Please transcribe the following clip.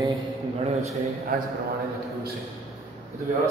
ગણ્યો છે, આ જ પ્રમાણે લખ્યું છે. બધું.